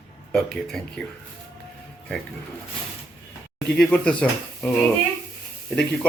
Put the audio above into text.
Okay, thank you, thank you. কি কি করতেছ? ও, এটা কি?